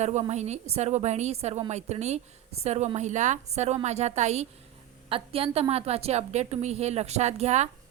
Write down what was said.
सर्व बहिणी, सर्व मैत्रिणी, सर्व महिला, सर्व माझ्या ताई, अत्यंत महत्त्वाचे अपडेट तुम्ही हे लक्षात घ्या.